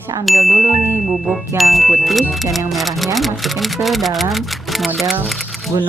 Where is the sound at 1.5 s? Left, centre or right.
Centre.